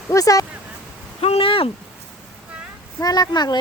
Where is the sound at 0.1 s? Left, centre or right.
Left.